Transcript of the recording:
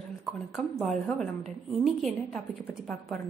வணக்கம், வாழ்க வளமுடன். இன்றைக்கி என்ன டாப்பிக்கை பற்றி பார்க்க போகிறோம்?